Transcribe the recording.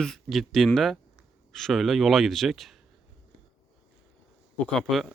Gittiğinde şöyle yola gidecek. Bu kapı.